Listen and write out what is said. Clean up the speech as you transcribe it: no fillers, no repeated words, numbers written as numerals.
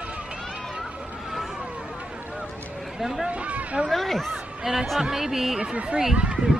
November. Oh, nice. And I thought maybe if you're free, that we